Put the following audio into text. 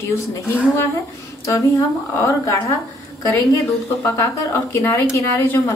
Use नहीं हुआ है। तो अभी हम और गाढ़ा करेंगे दूध को पकाकर, और किनारे किनारे जो